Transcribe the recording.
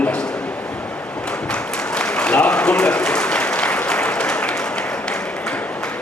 వస్తుంది, లాక్కొని వస్తుంది.